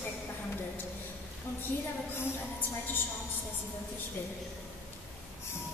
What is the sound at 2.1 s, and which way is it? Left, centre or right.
Speech, left.